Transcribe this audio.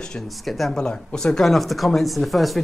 Get down below. Also, going off the comments in the first video.